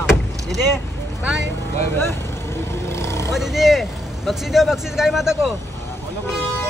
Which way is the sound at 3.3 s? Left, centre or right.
Centre.